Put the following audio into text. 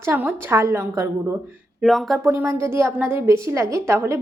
চামচ ঝাল লঙ্কার গুঁড়ো। লঙ্কার পরিমাণ যদি আপনাদের বেশি লাগে তাহলে।